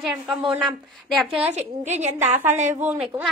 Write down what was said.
Em combo 5 đẹp chưa các chị? Cái nhẫn đá pha lê vuông này cũng là.